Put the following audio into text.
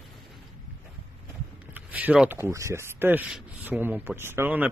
W środku już jest też słomą podścielone.